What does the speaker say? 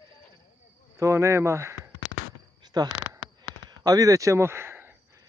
To nema šta. A vidjet ćemo.